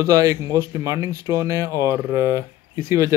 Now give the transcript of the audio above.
एक most demanding stone है और इसी वजह।